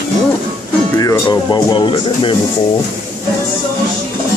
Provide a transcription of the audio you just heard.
Don't be a bobo. Let that man perform.